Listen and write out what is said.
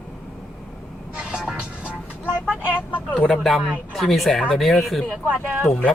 ไลปอนเอสมากรูด ตัวดำๆที่มีแสงตัวนี้ก็คือ เหนือกว่าเดิม ปุ่มรับ